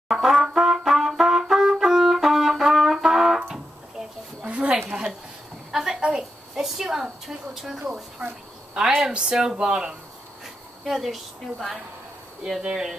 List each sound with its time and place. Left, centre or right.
0.1 s trumpet: centre
4.4 s a sound: centre
8.7 s speech: centre
10.8 s a woman's voice: centre